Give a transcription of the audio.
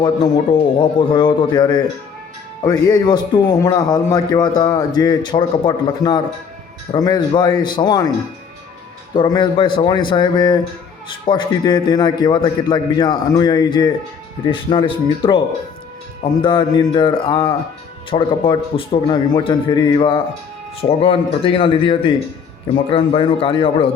બાબતનો મોટો ઓહાપો થયો હતો ત્યારે હવે એ જ વસ્તુ હમણાં હાલમાં કહેવાતા જે છળ કપટ લખનાર રમેશભાઈ સવાણી, તો રમેશભાઈ સવાણી સાહેબે સ્પષ્ટ રીતે તેના કહેવાતા કેટલાક બીજા અનુયાયી જે રેશનાલિસ્ટ મિત્રો અમદાવાદની અંદર આ છળ કપટ પુસ્તકના વિમોચન ફેરી એવા સોગંદ પ્રતિજ્ઞા લીધી હતી કે મકરંદભાઈનું કાર્ય આપણે.